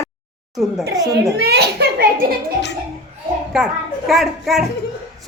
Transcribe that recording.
सुंदर सुंदर. काढ काढ काढ.